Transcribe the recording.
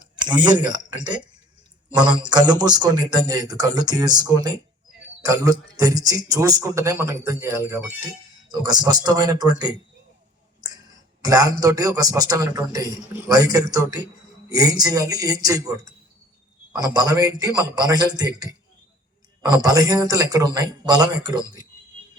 క్లియర్గా, అంటే మనం కళ్ళు మూసుకొని యుద్ధం చేయొద్దు, కళ్ళు తీసుకొని కళ్ళు తెరిచి చూసుకుంటూనే మనం యుద్ధం చేయాలి. కాబట్టి ఒక స్పష్టమైనటువంటి ప్లాన్ తోటి, ఒక స్పష్టమైనటువంటి వైఖరితోటి ఏం చేయాలి, ఏం చేయకూడదు, మన బలం ఏంటి, మన బలహీనత ఏంటి, మన బలహీనతలు ఎక్కడున్నాయి, బలం ఎక్కడుంది.